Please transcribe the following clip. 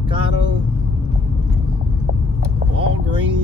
Avocado, Walgreens.